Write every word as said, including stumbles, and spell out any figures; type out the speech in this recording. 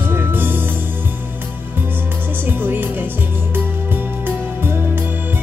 谢谢鼓励，感谢你。